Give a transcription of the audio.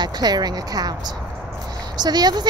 clearing account. So the other thing